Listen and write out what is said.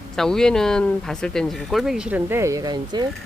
자, 위에는 봤을 때는 지금 꼴보기 싫은데 얘가 이제